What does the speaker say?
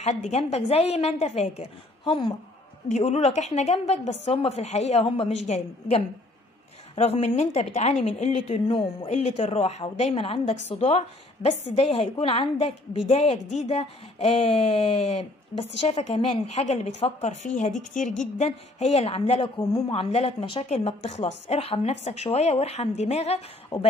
حد جنبك زي ما انت فاكر. هم بيقولوا لك إحنا جنبك، بس هم في الحقيقة هم مش جنبك. رغم ان انت بتعاني من قلة النوم وقلة الراحة ودايما عندك صداع، بس ده هيكون عندك بداية جديدة. بس شايفة كمان الحاجة اللي بتفكر فيها دي كتير جدا هي اللي عاملة لك هموم وعاملة لك مشاكل ما بتخلص. ارحم نفسك شوية وارحم دماغك.